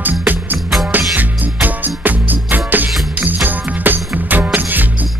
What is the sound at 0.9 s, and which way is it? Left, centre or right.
Music, right.